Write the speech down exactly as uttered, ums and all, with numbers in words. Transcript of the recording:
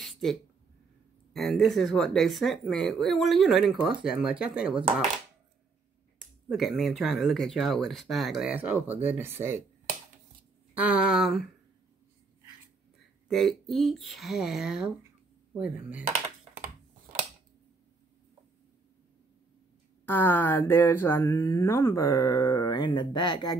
Stick. And this is what they sent me. Well, you know, it didn't cost that much. I think it was about, look at me, I'm trying to look at y'all with a spyglass. Oh, for goodness sake. Um, they each have, wait a minute. Uh, there's a number in the back. I